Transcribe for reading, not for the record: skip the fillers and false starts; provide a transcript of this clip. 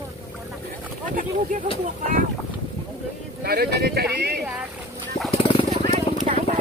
Chạy đi, chạy đi, chạy đi.